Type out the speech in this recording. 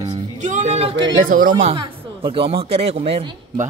Yo no los quería. Le sobró más, porque vamos a querer comer. Va.